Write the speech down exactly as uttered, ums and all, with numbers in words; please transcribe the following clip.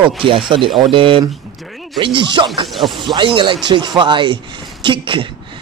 Okay, I saw that order. Raging Shock, a flying electric fire kick.